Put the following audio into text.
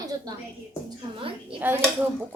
해줬다. 잠깐만. 야, 이제 그거 못.